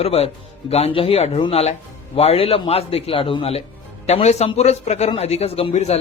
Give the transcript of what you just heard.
बरोबर गांजाही आढळून आलाय. वाळलेलं मांस देखील आढळून आले. त्यामुळे संपूर्णच प्रकरण अधिकच गंभीर झाले.